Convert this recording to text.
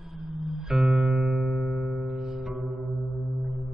(no speech)